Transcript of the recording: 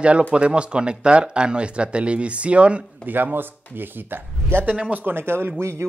Ya lo podemos conectar a nuestra televisión, digamos, viejita. Ya tenemos conectado el Wii U.